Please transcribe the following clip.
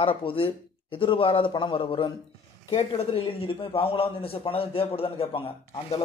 மாறப்போகுது. எதிர்பாராத பணம் வரும். கேட்ட இடத்துல இல்லைன்னு சொல்லிப்பேன். இப்போ அவங்களாம் வந்து என்ன செய்ய, பணம் தேவைப்படுதான்னு கேட்பாங்க. அந்த அளவுக்கு.